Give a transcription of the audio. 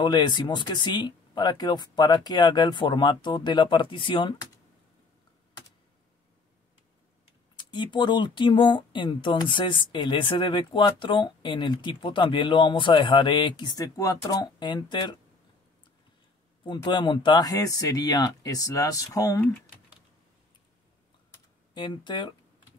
Le decimos que sí para que haga el formato de la partición. Y por último, entonces el SDB4 en el tipo también lo vamos a dejar ext4, enter. Punto de montaje sería /home, enter.